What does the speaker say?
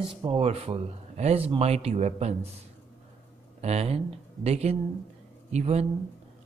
Powerful as mighty weapons, and they can even